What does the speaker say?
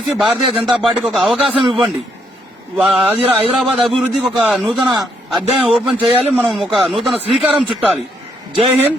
భారతీయ జనతా పార్టీకి ఒక అవకాశం ఇవ్వండి. హైదరాబాద్ అభివృద్ధికి ఒక నూతన అధ్యాయం ఓపెన్ చేయాలి. మనం ఒక నూతన శ్రీకారం చుట్టాలి. జై హింద్.